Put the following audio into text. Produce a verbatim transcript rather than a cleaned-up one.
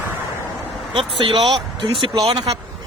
รถสี่ล้อถึงสิบล้อนะครับ